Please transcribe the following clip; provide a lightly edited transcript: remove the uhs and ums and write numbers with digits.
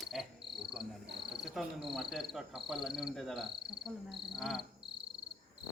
ఏ ఊరుకోన్నాడు, చెత్త చెత్త ఉంది. నువ్వు మట్ట చెప్తావు, కప్పలు అన్నీ ఉంటాయి దడ. కప్పలు ఉన్నాయి. ఆ.